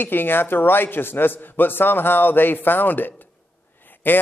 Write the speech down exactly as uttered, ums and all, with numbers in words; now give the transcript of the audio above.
Seeking after righteousness, but somehow they found it.